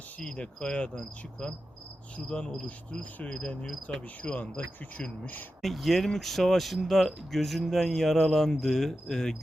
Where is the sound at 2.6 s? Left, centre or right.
Left.